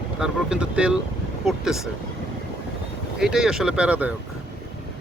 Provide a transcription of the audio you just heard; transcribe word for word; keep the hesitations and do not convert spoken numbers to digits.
তারপর কিন্তু তেল পড়তেছে। এইটাই আসলে প্যারাদায়ক।